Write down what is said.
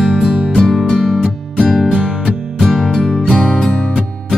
(no speech)